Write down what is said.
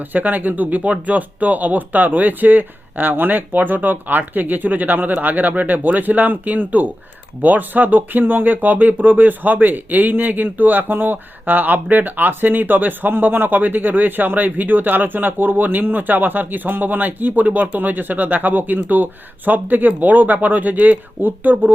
সেখানে কিন্তু বিপর্যস্ত অবস্থা রয়েছে। অনেক পর্যটক আটকে গিয়েছিল, যেটা আমাদের আগের আপডেটে বলেছিলাম। কিন্তু বর্ষা দক্ষিণবঙ্গে কবে প্রবেশ হবে এই নিয়ে কিন্তু এখনও আপডেট আসেনি। তবে সম্ভাবনা কবে থেকে রয়েছে আমরা এই ভিডিওতে আলোচনা করব। নিম্নচাপ আসার কি সম্ভাবনায় কি পরিবর্তন হয়েছে সেটা দেখাবো। কিন্তু সবথেকে বড় ব্যাপার হচ্ছে যে উত্তর পূর্ব